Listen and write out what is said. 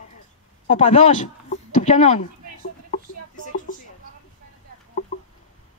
Οπαδός του ποιανών;